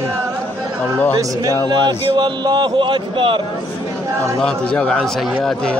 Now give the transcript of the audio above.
اللهم بسم الله والله أكبر. اللهم تجاوز عن سيئاته.